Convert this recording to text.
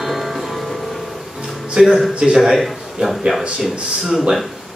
所以呢，接下来要表现斯文。